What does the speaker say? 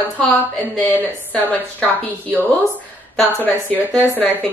On top and then some like strappy heels. That's what I see with this, and I think